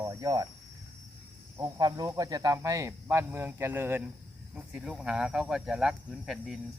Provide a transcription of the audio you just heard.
ต่อยอด องค์ความรู้ก็จะทำให้บ้านเมืองเจริญ ลูกศิษย์ลูกหาเขาก็จะรักผืนแผ่นดิน